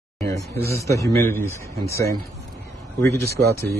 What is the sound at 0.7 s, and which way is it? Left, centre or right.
A man's voice, centre.